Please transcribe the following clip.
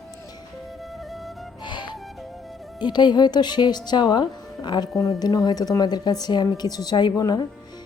এটাই হয়তো শেষ চাওয়া, আর কোনোদিনও হয়তো তোমাদের কাছে আমি কিছু চাইবো না।